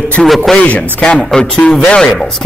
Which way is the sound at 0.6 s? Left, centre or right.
Left.